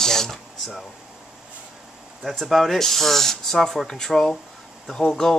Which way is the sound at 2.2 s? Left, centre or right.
Centre.